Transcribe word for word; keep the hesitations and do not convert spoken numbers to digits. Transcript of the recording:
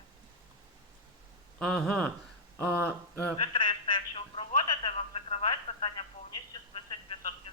Ага. А, е, Три триста, якщо ви проводите, вам закривають питання повністю, списують відсотки.